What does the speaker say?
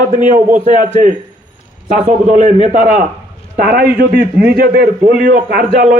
নিয়েও বসে আছে শাসক দলের নেতারা, তারাই যদি নিজেদের দলীয় কার্যালয়।